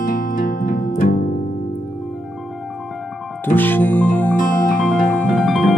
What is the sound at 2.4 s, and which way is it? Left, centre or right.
Music, centre.